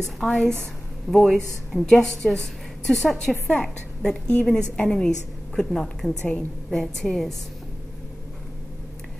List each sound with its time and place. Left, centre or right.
0.0 s a woman's voice: centre
6.2 s a woman's voice: centre
6.8 s a woman's voice: centre